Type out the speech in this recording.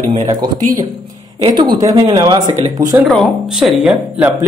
Primera costilla. Esto que ustedes ven en la base que les puse en rojo sería la